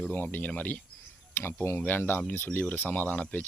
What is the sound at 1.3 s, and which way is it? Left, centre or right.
Speech, left.